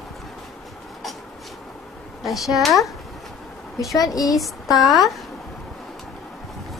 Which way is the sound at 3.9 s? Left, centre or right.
Left.